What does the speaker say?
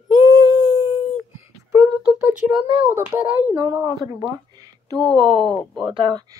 Ih, o produtor tá tirando onda, peraí. Não, não, não, tô de boa. Tu bota.